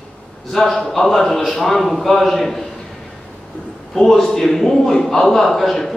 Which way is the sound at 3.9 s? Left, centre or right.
Centre.